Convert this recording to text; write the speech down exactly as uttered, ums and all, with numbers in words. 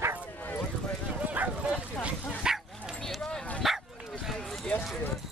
Yesterday.